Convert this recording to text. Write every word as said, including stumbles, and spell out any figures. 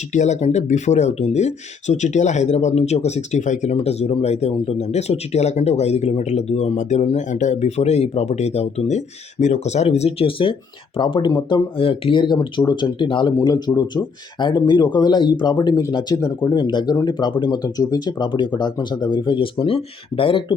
చిట్యాల కంటే బిఫోరే అవుతుంది. సో చిట్యాల హైదరాబాద్ నుంచి ఒక sixty five kilometres దూరంలో అయితే ఉంటుందండి. సో చిట్యాల కంటే ఒక ఐదు కిలోమీటర్ల దూరం మధ్యలోనే, అంటే బిఫోరే ఈ ప్రాపర్టీ అయితే అవుతుంది. మీరు ఒకసారి విజిట్ చేస్తే ప్రాపర్టీ మొత్తం క్లియర్గా మీరు చూడొచ్చు, అంటే నాలుగు మూలలు చూడొచ్చు. అండ్ మీరు ఒకవేళ ఈ ప్రాపర్టీ మీకు నచ్చింది అనుకోండి, మేము దగ్గరుండి ప్రాపర్టీ మొత్తం చూపించి, ప్రాపర్టీ యొక్క డాక్యుమెంట్స్ అంతా వెరిఫై చేసుకొని డైరెక్ట్.